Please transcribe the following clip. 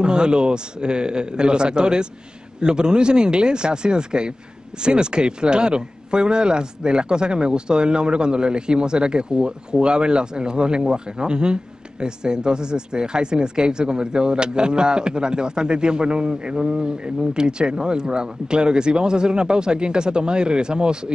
Uno de los actores, lo pronuncia en inglés. Cinescape. Cinescape, claro. Fue una de las cosas que me gustó del nombre cuando lo elegimos, era que jugaba en los dos lenguajes, ¿no? Entonces, High Cinescape se convirtió durante bastante tiempo en un cliché, ¿no?, del programa. Claro que sí. Vamos a hacer una pausa aquí en Casa Tomada y regresamos.